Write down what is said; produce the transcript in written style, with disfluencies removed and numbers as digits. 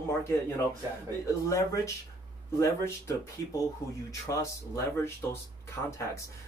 Market, you know, Exactly. Leverage the people who you trust, leverage those contacts.